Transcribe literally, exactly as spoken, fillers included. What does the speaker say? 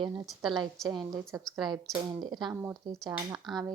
నచ్చితే లైక్ చేయండి, సబ్స్క్రైబ్ చేయండి. రామ్మూర్తి చాలా ఆవే.